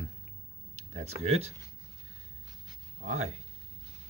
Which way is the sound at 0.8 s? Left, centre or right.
Right.